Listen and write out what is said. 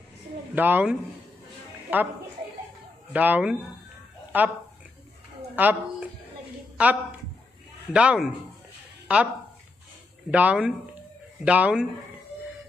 Down, up, down, up, up, up, down, up, down, down.